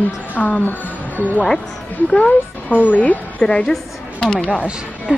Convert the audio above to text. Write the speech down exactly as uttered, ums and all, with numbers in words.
Um, what, you guys? Holy, did I just, oh my gosh.